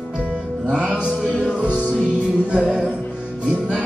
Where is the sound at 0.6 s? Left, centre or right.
Right.